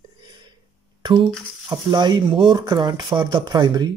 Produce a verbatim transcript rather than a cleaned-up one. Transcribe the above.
To apply more current for the primary.